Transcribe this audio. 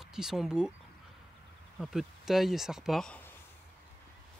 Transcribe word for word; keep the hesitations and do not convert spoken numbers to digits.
Ils sont beaux. Un peu de taille et ça repart.